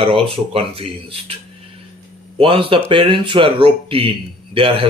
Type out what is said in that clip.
Also convinced. Once the parents were roped in, there has